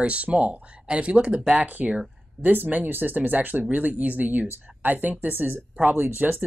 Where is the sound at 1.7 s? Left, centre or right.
Right.